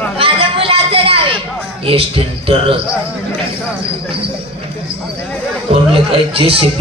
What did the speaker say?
माझ्या मुलाचं नाव आहे. एसटी ट्रक कोणले काय JCB.